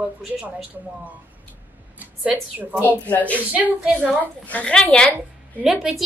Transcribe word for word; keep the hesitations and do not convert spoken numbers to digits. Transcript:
Accoucher, j'en ai acheté au moins sept, je crois. En place. Je vous présente Ryan, le petit.